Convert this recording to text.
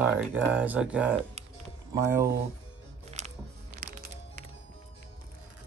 Alright guys, I got my old